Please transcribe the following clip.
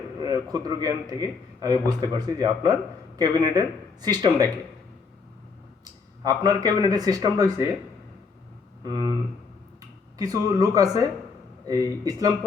ক্ষুদ্র জ্ঞান থেকে আমি বুঝতে পারছি যে আপনার ক্যাবিনেটের সিস্টেমটা কি। আপনার ক্যাবিনেটের সিস্টেমটা হচ্ছে, কিছু লোক আছে এই ইসলাম।